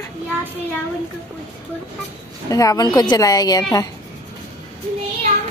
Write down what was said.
यहाँ पे रावण को जलाया गया था।